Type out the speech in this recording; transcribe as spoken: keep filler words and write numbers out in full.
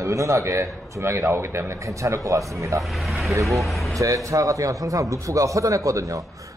은은하게 조명이 나오기 때문에 괜찮을 것 같습니다. 그리고 제 차 같은 경우는 항상 루프가 허전했거든요.